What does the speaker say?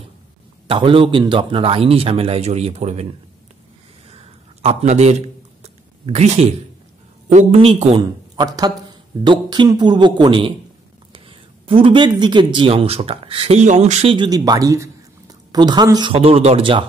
তাহলেও কিন্তু আপনারা আইনি ঝামেলায় জড়িয়ে পড়বেন। আপনাদের গৃহের অগ্নিকোণ অর্থাৎ দক্ষিণ পূর্ব কোণে পূর্বের দিকের যে অংশটা, সেই অংশে যদি বাড়ির প্রধান সদর দরজা।